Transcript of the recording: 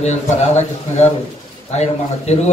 రాధాకృష్ణ గారు ఆయన మన తెలుగు.